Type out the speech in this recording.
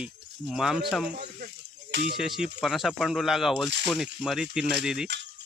మాంసం తీసేసి పనస పండులాగా ఒలుచుకొని మరీ తిన్నది ఇది.